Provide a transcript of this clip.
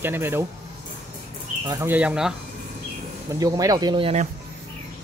Cho anh em đầy đủ. Rồi không dài dòng nữa, mình vô cái máy đầu tiên luôn nha anh em.